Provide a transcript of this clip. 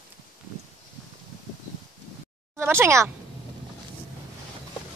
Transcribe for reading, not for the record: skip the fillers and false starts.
Do zobaczenia!